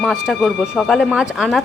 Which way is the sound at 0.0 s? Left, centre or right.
Centre.